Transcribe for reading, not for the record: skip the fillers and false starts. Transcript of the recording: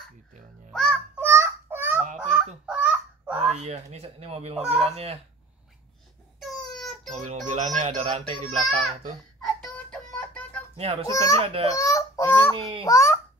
Detailnya. Wah, apa itu? Oh iya, ini mobil-mobilannya. Mobil-mobilannya ada rantai di belakang tuh. Ini harusnya tadi ada ini nih.